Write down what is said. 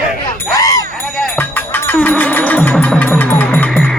ஏய், எனக்கு.